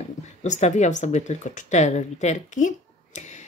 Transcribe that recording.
Zostawiłam sobie tylko 4 literki.